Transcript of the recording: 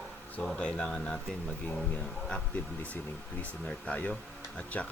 So, kailangan natin maging active listener tayo at saka